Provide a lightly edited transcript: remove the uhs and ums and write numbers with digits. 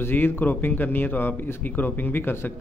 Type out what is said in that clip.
मज़ीद क्रॉपिंग करनी है तो आप इसकी क्रॉपिंग भी कर सकते।